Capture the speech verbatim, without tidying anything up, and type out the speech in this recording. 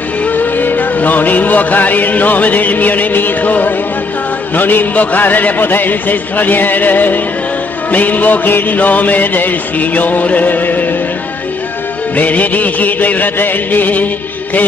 Non invocare il nome del mio nemico, non invocare le potenze straniere, ma invochi il nome del Signore. Benedici i tuoi fratelli che